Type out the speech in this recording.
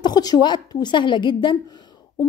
تاخدش وقت وسهلة جدا.